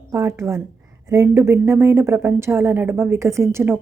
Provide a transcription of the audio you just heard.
Part 1. రెండు భిన్నమైన ప్రపంచాల నడుమ వికసించిన.